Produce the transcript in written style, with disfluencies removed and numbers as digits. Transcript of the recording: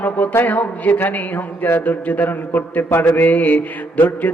কোথায় হোক, যেখানেই হোক, যারা ধৈর্য ধারণ করতে পারবে, ধৈর্য।